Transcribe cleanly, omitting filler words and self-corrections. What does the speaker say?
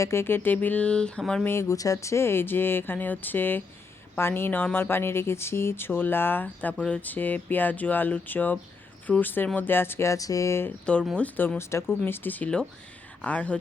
একে একে টেবিল আমার মেয়ে গুছাচ্ছে। এই যে এখানে হচ্ছে পানি, নর্মাল পানি রেখেছি, ছোলা, তারপরে হচ্ছে পেঁয়াজু, আলুর চপ, ফ্রুটসের মধ্যে আজকে আছে তরমুজ, তরমুজটা খুব মিষ্টি ছিল। আর।